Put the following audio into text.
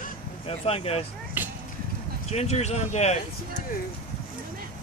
Have fun, guys. Ginger's on deck.